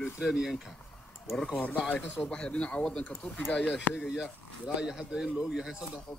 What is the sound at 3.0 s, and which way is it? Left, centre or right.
Speech, left.